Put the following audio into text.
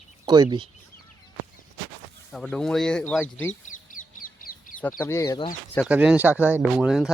કોઈ બી. આપણે ડુંગળી વાજતી સક્કરિયા હતા, સક્કરિયાનું શાક થાય, ડુંગળીનું થાય.